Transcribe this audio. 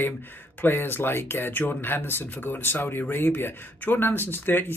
Players like Jordan Henderson for going to Saudi Arabia. Jordan Henderson's 30.